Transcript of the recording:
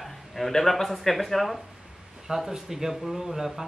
Ya, udah berapa subscriber sekarang, Bang? 138.